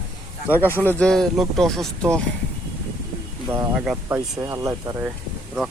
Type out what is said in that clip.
যাক, আসলে যে লোকটা অসুস্থ বা আঘাত পাইছে, আল্লাহ তারে।